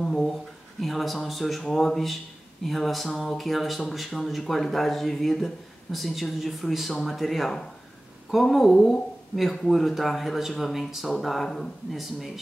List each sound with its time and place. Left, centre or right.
0.0 s speech: centre